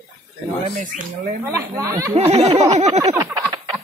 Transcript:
Ngelem wis ngelem.